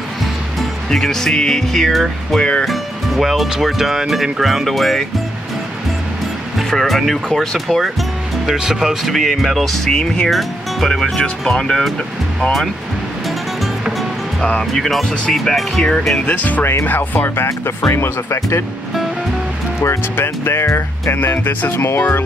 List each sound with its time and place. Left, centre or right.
0.8 s speech: centre
6.7 s speech: centre
8.5 s speech: centre
9.8 s speech: centre
11.4 s speech: centre
14.6 s speech: centre
16.3 s speech: left
17.5 s speech: left
20.2 s music: left
21.7 s speech: left